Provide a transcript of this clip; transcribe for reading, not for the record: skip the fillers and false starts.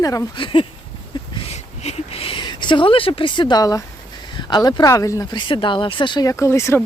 Всього лише присідала, але правильно присідала. Все, що я колись робила.